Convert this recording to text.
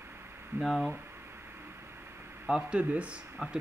Now after